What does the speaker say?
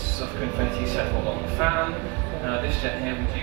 Of confetti settled on the fan. This jet here we do.